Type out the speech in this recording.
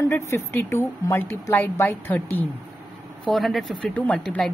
452 multiplied by 13. 452 multiplied